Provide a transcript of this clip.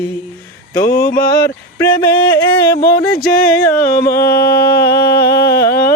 তোমার প্রেমে এমন যে আমার।